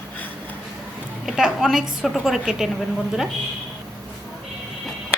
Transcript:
এটা অনেক ছোট করে কেটে নেবেন বন্ধুরা।